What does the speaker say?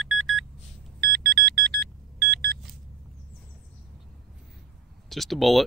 Just a bullet.